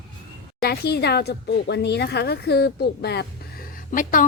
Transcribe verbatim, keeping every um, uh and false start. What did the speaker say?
และที่เราจะปลูกวันนี้นะคะก็คือปลูกแบบ ไม่ต้อง